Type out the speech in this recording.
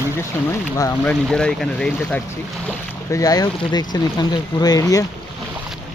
নিজস্ব নয়, বা আমরা নিজেরা এখানে রেন্টে থাকছি। তো যাই হোক, তো দেখছেন এখানকার পুরো এরিয়া।